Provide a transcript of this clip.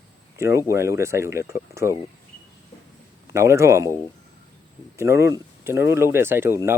ကျွန်တော်တို့ကိုယ်တိုင်လုပ်တဲ့ စိုက်ထုတ်လည်း မထွက်ဘူး။ နောက်လည်းထွက်မှာမဟုတ်ဘူး။ ကျွန်တော်တို့လုပ်တဲ့ စိုက်ထုတ်နောက်။